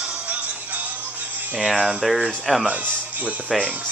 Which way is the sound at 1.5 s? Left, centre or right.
Centre.